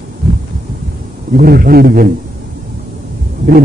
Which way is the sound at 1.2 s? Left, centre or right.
Right.